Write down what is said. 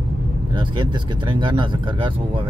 Las gentes que traen ganas de cargar su.